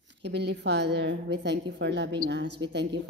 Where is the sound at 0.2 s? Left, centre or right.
Right.